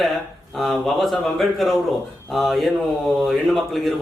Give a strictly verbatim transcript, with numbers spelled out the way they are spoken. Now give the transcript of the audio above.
ಆ, ಬಾಬಾ ಸಾಹೇಬ್ ಅಂಬೇಡ್ಕರ್ ಅವರು ಆ, ಏನು ಹೆಣ್ಣು ಮಕ್ಕಳಿಗಿರ್ಬೋದು.